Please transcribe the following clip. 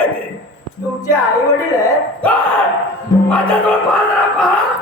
तुमचे आई वडील आहेत? माझ्याजवळ पहा जरा, पहा.